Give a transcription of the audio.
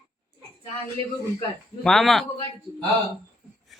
चांगले बघून काय. मामा. हा.